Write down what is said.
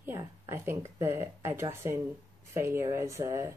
Yeah, I think that addressing failure as a